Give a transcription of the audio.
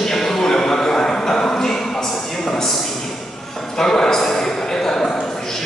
Кролем ногами на груди, а затем на спине. Вторая эстафета – это движение.